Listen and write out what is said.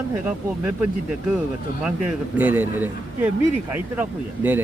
해갖고 몇 번지인데 그 전망대 네네네네. 그게 미리 가 있더라고요. 네네.